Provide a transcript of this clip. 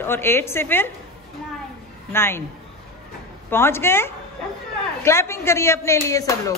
और 8 से फिर 9। पहुंच गए? क्लैपिंग करिए अपने लिए सब लोग।